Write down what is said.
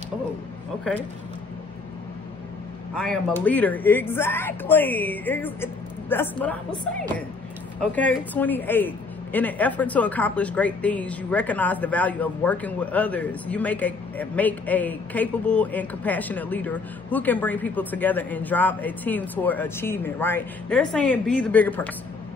Oh, okay. I am a leader. Exactly. That's what I was saying. Okay, 28. In an effort to accomplish great things, you recognize the value of working with others. You make a capable and compassionate leader who can bring people together and drive a team toward achievement, right? They're saying be the bigger person.